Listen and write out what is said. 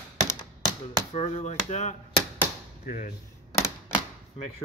A little bit further like that. Good. Make sure.